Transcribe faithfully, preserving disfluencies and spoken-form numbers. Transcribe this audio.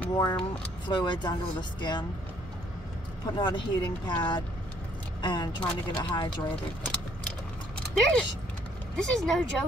Warm fluids under the skin, putting on a heating pad, and trying to get it hydrated. There's, this is no joke.